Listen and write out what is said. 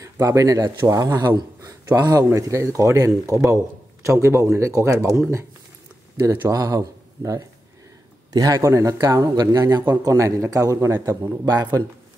Và bên này là chóa hoa hồng. Chóa hoa hồng này thì lại có đèn, có bầu. Trong cái bầu này lại có gạt bóng nữa này. Đây là chóa hoa hồng. Đấy. Thì hai con này nó cao, nó gần ngang nhau. Con này thì nó cao hơn con này tầm khoảng độ 3 phân.